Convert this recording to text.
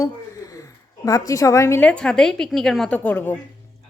ভাবছি সবাই মিলে ছাদেই পিকনিকের মতো করব।